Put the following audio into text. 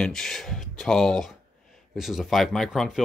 Inch tall. This is a 5 micron filter.